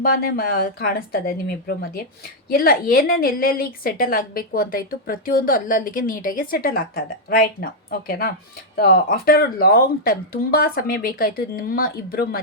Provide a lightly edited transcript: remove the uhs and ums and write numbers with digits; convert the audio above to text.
ಮ ಕಾಣಿಸ್ತದೆ ನಿಮ್ಮಿಬ್ಬರ ಮಧ್ಯೆ. ಎಲ್ಲ ಏನೇನು ಎಲ್ಲೆಲ್ಲಿಗೆ ಸೆಟಲ್ ಆಗಬೇಕು ಅಂತ ಇತ್ತು, ಪ್ರತಿಯೊಂದು ಅಲ್ಲಲ್ಲಿಗೆ ನೀಟಾಗಿ ಸೆಟಲ್ ಆಗ್ತಾ ಇದೆ ರೈಟ್ now, ಓಕೆನಾ? After long time, ತುಂಬ ಸಮಯ ಬೇಕಾಯಿತು ನಿಮ್ಮ ಇಬ್ಬರು.